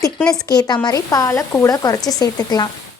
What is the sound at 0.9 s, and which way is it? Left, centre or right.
Speech, left.